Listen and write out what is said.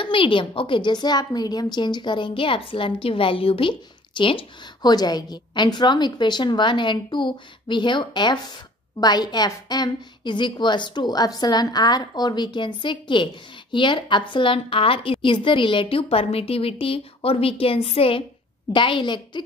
Medium. Okay, जैसे आप medium change करेंगे epsilon की value भी change हो जाएगी। And from equation 1 and 2 we have F by Fm is equals to epsilon R, or we can say K. Here epsilon R is the relative permittivity, or we can say dielectric.